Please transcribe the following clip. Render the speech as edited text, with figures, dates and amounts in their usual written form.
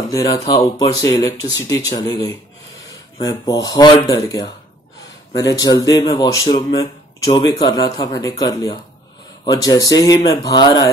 अंधेरा था, ऊपर से इलेक्ट्रिसिटी चली गई। मैं बहुत डर गया। मैंने जल्दी में वॉशरूम में जो भी करना था मैंने कर लिया और जैसे ही मैं बाहर आया।